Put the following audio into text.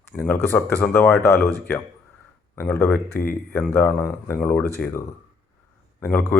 നിങ്ങൾക്ക് സത്യസന്ധമായിട്ട് ആലോചിക്കാം, നിങ്ങളുടെ വ്യക്തി എന്താണ് നിങ്ങളോട് ചെയ്തത്, നിങ്ങൾക്ക്.